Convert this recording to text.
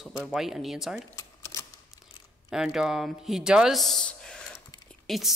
A little bit white on the inside. And he does, it's